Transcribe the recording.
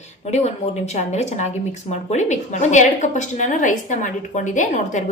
ನೋಡಿ, ಒಂದು 3 ನಿಮಿಷ ಆದಮೇಲೆ ಚೆನ್ನಾಗಿ ಮಿಕ್ಸ್ ಮಾಡ್ಕೊಳ್ಳಿ. ಮಿಕ್ಸ್ ಮಾಡಿ ಒಂದು 2 ಕಪ್ ಅಷ್ಟು ನಾನು ರೈಸ್ನ ಮಾಡಿಟ್ಕೊಂಡಿದ್ದೆ. ನೋಡ್ತಾ ಇರ್ಬೋದು.